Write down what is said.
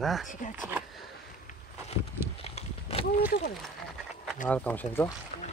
な。違う違う。そういうところにあるかもしれんぞ。